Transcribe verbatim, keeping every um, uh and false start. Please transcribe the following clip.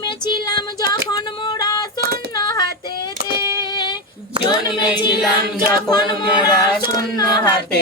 জন্মেছিলাম যখন মোরা শূন্য হাতেতে, জন্মেছিলাম যখন মোরা শূন্য হাতে।